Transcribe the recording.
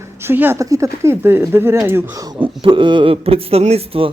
Що я такий-то такий довіряю представництво.